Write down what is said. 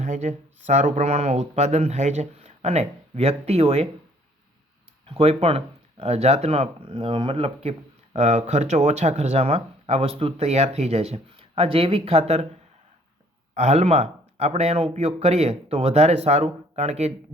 થાય છે, સારું પ્રમાણમાં ઉત્પાદન થાય છે અને વ્યક્તિઓએ કોઈપણ જાતનો મતલબ કે ખર્ચો ઓછા ખર્ચામાં આ વસ્તુ તૈયાર થઈ જાય છે. આ જૈવિક ખાતર હાલમાં આપણે એનો ઉપયોગ કરીએ તો વધારે સારું, કારણ કે.